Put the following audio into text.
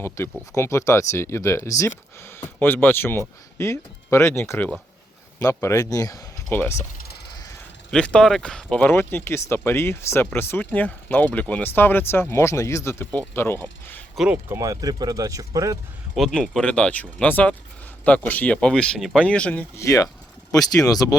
Типу. В комплектації йде зіп, ось бачимо, і передні крила на передні колеса. Ліхтарик, поворотники, стопорі, все присутнє. На облік вони ставляться, можна їздити по дорогам. Коробка має три передачі вперед, одну передачу назад. Також є повишені, поніжені, є постійно заблоковані.